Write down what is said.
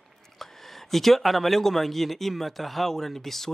Ikiwa ana malengo mengine, imma tahawunan.